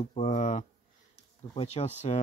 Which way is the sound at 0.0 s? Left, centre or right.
Left.